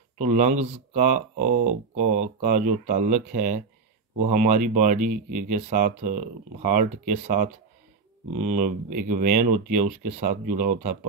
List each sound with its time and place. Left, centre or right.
0.2 s speech: centre